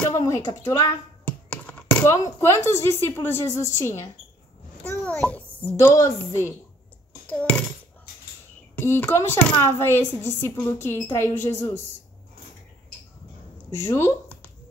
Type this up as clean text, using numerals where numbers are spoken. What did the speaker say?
Então vamos recapitular? Quantos discípulos Jesus tinha? 2. 12. 12. E como chamava esse discípulo que traiu Jesus?